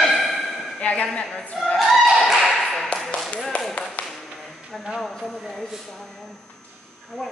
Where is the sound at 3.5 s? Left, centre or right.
Left.